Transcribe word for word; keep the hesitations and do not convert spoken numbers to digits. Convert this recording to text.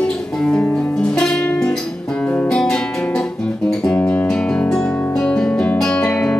(no speech)